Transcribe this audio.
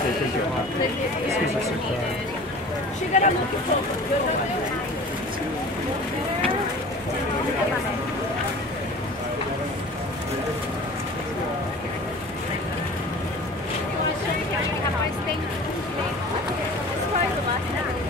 Excuse me, sir. She got a look.